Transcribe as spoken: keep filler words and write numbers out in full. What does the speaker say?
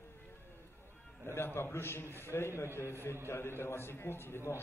La mère par Blushing Flame qui avait fait une carrière d'étalon assez courte, il est mort.